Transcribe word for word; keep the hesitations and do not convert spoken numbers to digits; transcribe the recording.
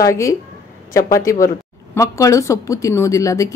ಆಗಿ ಚಪಾತಿ ಬರುತ್ತೆ. ಮಕ್ಕಳು ಸೊಪ್ಪು ತಿನ್ನುವುದಿಲ್ಲ, ಅದಕ್ಕೆ.